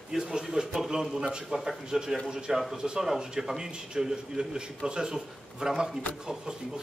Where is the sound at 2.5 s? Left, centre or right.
Centre.